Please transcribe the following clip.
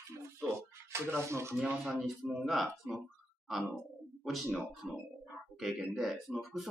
質問と、それからその神山さんに質問が、ご自身のご経験で、その複数